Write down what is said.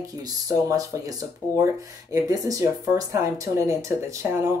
Thank you so much for your support. If this is your first time tuning into the channel,